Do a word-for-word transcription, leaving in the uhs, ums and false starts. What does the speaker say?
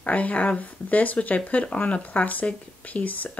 I have this, which I put on a plastic piece.